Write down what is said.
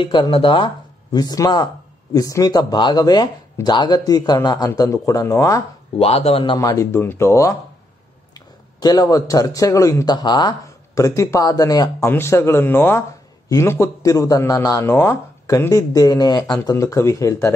ಕರಣದ ವಿಸ್ಮಿತ ಭಾಗವೇ ಜಾಗತೀಕರಣ ಅಂತಂದು ಕೂಡ ವಾದವನ್ನ ಮಾಡಿದ್ದುಂಟು. ಕೆಲವು ಚರ್ಚೆಗಳು ಇಂತಹ ಪ್ರತಿಪಾದನೆಯ ಅಂಶಗಳನ್ನು ಇಣುಕುತ್ತಿರುವುದನ್ನು ನಾನು ಕಂಡಿದ್ದೇನೆ ಅಂತಂದು ಕವಿ ಹೇಳ್ತಾರೆ.